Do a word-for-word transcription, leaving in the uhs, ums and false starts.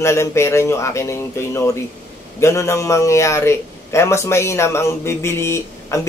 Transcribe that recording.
Na lang pera nyo, akin na yung Choy Nori. Ganun ang mangyayari. Kaya mas mainam ang bibili, ang